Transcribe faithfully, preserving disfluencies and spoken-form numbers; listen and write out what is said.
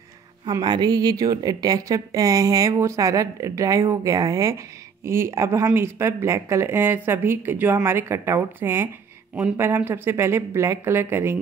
हमारे ये जो टेक्सचर है वो सारा ड्राई हो गया है। ये अब हम इस पर ब्लैक कलर, सभी जो हमारे कटआउट्स हैं उन पर हम सबसे पहले ब्लैक कलर करेंगे।